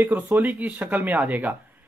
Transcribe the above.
एक रसोली की शक्ल में आ जाएगा।